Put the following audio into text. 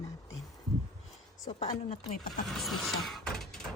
Natin. So, paano na ito? Patapos na siya.